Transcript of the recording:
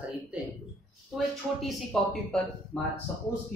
खरीदते हैं कुछ, तो एक छोटी सी कॉपी पर सपोज।